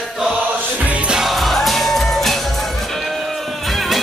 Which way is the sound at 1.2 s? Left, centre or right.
Centre.